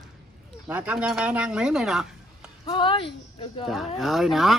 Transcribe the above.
Nè, cam gan ăn miếng đây nè. Thôi, được rồi. Trời ơi nó.